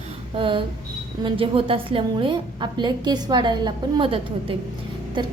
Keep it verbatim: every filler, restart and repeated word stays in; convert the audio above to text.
म्हणजे होत असल्यामुळे आपले केस वाढायला पण मदत होते. तर.